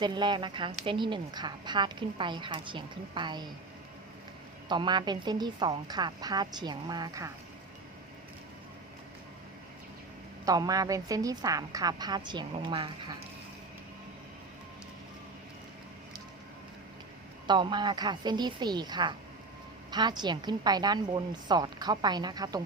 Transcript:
ส้นแรกนะคะ เส้นที่1ค่ะ พาดขึ้นไปค่ะ เฉียงขึ้นไป ต่อมาเป็นเส้นที่2ค่ะ พาดเฉียงมาค่ะ ต่อมาเป็นเส้นที่3ค่ะ พาดเฉียงลงมาค่ะ ต่อมาค่ะ เส้นที่4ค่ะ พาดเฉียงขึ้นไปด้านบนสอดเข้าไปนะคะ ตรง